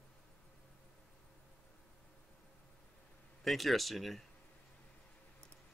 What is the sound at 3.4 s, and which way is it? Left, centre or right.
Speech, centre.